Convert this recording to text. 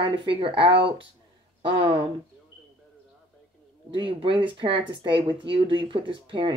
Trying to figure out, do you bring this parent to stay with you? Do you put this parent